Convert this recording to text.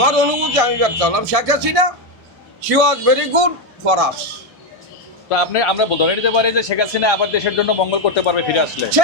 আমার অনুভূতি আমি ব্যক্ত করলাম, Sheikh Hasina, she was very good for us. তো আমরা ধরে নিতে পারি যে শেখ হাসিনা আবার দেশের জন্য মঙ্গল করতে পারবে ফিরে আসলে।